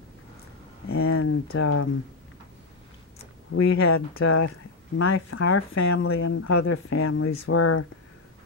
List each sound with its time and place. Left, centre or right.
0.8 s speech: left
3.5 s speech: left
4.2 s speech: left
4.9 s speech: left